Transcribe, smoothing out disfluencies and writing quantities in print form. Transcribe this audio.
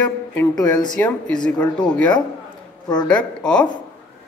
Into LCM is equal to हो गया product of.